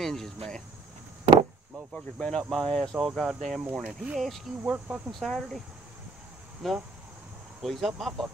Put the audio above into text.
Engines, man. Motherfucker's been up my ass all goddamn morning. He asked you work fucking Saturday? No. Well, he's up my fucking